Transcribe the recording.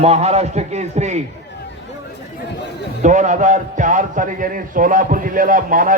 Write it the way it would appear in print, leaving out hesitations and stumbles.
महाराष्ट्र केसरी 2004 साली ज्यांनी सोलापूर जिल्ह्याला माना.